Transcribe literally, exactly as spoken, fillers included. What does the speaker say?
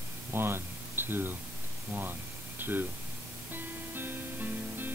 One, two, one, two.